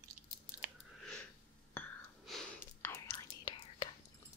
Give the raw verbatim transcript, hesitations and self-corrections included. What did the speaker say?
Um, I really need a haircut.